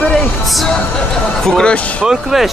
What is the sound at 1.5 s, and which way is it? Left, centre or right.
Speech, centre.